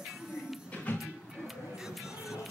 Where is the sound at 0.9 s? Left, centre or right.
Left.